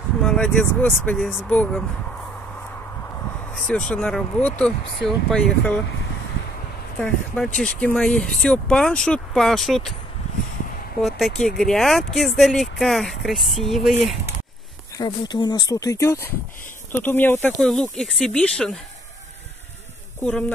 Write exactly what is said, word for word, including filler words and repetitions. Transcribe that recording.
Молодец, Господи, с Богом. Ксюша на работу, все, поехала. Так, мальчишки мои, все пашут, пашут. Вот такие грядки издалека, красивые. Работа у нас тут идет. Тут у меня вот такой лук Exhibition. Курам.